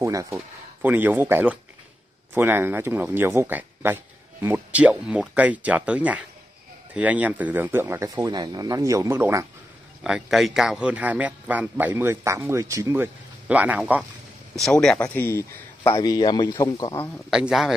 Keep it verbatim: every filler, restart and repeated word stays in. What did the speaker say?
Phôi này, phôi, phôi này nhiều vô kể luôn. Phôi này nói chung là nhiều vô kể. Đây, một triệu một cây trở tới nhà. Thì anh em thử tưởng tượng là cái phôi này nó, nó nhiều mức độ nào. Đấy, cây cao hơn hai mét, van bảy mươi, tám mươi, chín mươi, loại nào cũng có. Sâu đẹp thì tại vì mình không có đánh giá về.